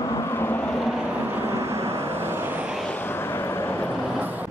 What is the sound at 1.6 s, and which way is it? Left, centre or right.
Vehicle, right.